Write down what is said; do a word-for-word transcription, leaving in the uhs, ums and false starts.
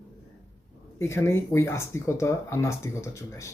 এখানেই ওই আস্তিকতা আর নাস্তিকতা চলে আসে।